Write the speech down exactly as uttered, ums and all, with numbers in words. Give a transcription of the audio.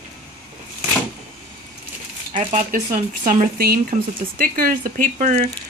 I bought this one summer theme. Comes with the stickers, the paper.